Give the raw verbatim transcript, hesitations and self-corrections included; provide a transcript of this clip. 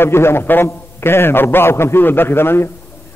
جه يا محترم؟ كام؟ أربعة وخمسين والباقي ثمانية.